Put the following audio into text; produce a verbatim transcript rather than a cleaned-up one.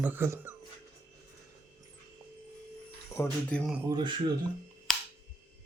Bakalım. Orada demin uğraşıyordu.